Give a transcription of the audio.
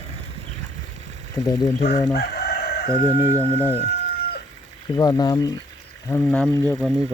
ตั้งแต่เดือนที่แล้วเนาะ แต่เดือนนี้ยังไม่ได้ คิดว่าน้ำให้น้ำเยอะกว่านี้ก่อน